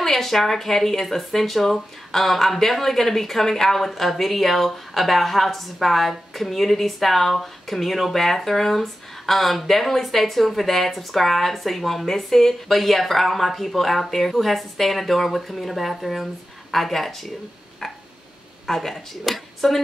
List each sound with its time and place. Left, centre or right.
0.0 s speech: centre
18.7 s speech: centre